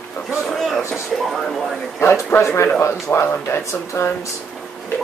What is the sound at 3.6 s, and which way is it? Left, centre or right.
Speech, left.